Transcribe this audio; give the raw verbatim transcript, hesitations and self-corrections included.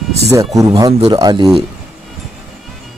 Size kurbandır Ali.